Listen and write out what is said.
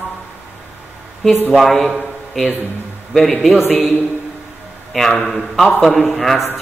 His wife is very busy and often has.